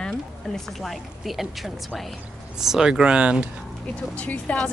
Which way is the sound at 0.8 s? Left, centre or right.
Centre.